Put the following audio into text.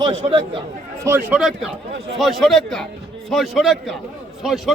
600 টাকা, 600 টাকা, 600 টাকা, 600 টাকা, 600।